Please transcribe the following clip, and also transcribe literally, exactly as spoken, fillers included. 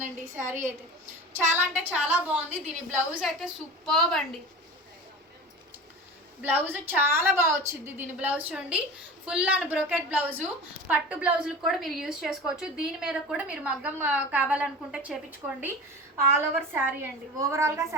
అండి శారీ అయితే చాలా అంటే చాలా బాగుంది. దీని బ్లౌజ్ అయితే సూపర్బ్ అండి. బ్లౌజ్ చాలా బాగా వచ్చింది. దీని బ్లౌజ్ చూడండి, full and brocade blouse. పట్టు బ్లౌజులు కూడా మీరు యూజ్ చేసుకోవచ్చు. దీని మీద కూడా మీరు మగ్గం ఆ, కావాలనుకుంటే చేపించుకోండి. ఆల్ ఓవర్ శారీ అండి, ఓవరాల్గా.